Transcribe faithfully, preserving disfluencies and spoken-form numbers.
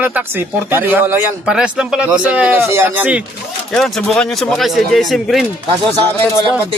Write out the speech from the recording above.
Na taxi, forty, di ba? Pareho lang yan. Pares lang pala to sa Doon lang binasihan taxi. Yan, subukan nyo sumakay si J S M Green. Kaso sa amin, walang pati.